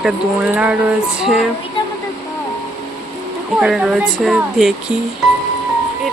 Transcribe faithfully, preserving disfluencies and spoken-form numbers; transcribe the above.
একটা দোলনা রয়েছে, এখানে রয়েছে ঢেকি।